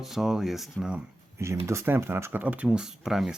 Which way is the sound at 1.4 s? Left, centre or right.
Right.